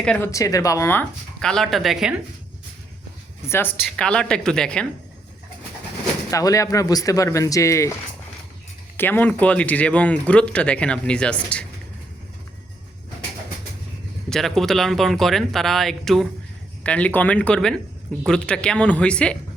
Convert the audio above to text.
হচ্ছে এদের বাবা মা। কালারটা দেখেন, জাস্ট কালারটা একটু দেখেন, তাহলে আপনারা বুঝতে পারবেন যে কেমন কোয়ালিটির এবং গ্রোথটা দেখেন আপনি জাস্ট। যারা কবুতর লালন পালন করেন তারা একটু কাইন্ডলি কমেন্ট করবেন গ্রোথটা কেমন হয়েছে।